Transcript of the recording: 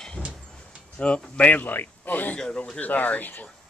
Oh, bad light. Oh, you got it over here. Sorry.